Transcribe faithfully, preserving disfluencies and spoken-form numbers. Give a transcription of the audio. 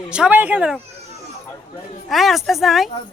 সবাই এখানে দাঁড়াও। আয়, আস্তে আস্তে আয়।